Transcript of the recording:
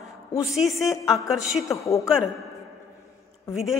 उसी से आकर्षित होकर विदेश।